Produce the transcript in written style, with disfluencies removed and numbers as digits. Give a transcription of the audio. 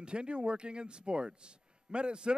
Continue working in sports. Met at Center.